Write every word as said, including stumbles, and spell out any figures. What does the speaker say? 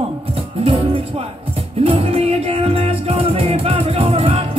Look at me twice, look at me again, and there's gonna be a fight. We're gonna rock.